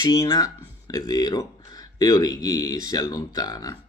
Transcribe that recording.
Cina, è vero, e Origi si allontana.